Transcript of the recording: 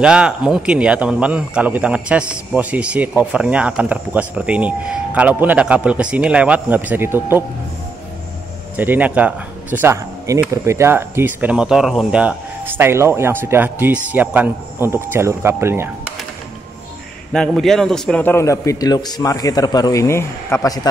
Nggak mungkin ya teman-teman, kalau kita ngecas posisi covernya akan terbuka seperti ini. Kalaupun ada kabel ke sini lewat nggak bisa ditutup. Jadi ini agak susah. Ini berbeda di sepeda motor Honda Stylo yang sudah disiapkan untuk jalur kabelnya. Nah, kemudian untuk sepeda motor Honda Beat Deluxe Marquee terbaru ini, kapasitas